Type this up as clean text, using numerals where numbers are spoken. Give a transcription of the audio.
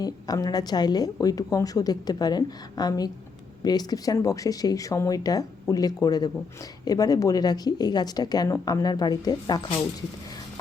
আপনারা চাইলে ওইটুকু অংশও দেখতে পারেন। আমি ডেসক্রিপশান বক্সে সেই সময়টা উল্লেখ করে দেব। এবারে বলে রাখি এই গাছটা কেন আপনার বাড়িতে রাখা উচিত।